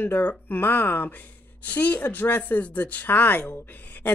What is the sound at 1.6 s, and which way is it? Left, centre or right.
Speech, left.